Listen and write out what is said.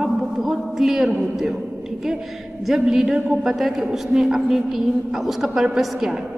आप बहुत क्लियर होते हो, ठीक है। जब लीडर को पता है कि उसने अपनी टीम, उसका पर्पस क्या है।